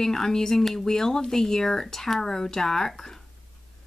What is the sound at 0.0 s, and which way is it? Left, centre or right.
Speech, centre.